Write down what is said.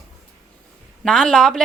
నా లోపల.